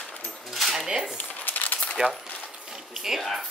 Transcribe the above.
Alles? Ja. Okay.